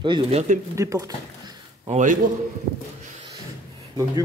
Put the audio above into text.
Ouais, ils ont bien fait des portes. On va aller voir. Donc du